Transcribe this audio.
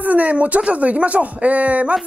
ずね、もうちょっと行きましょう。まず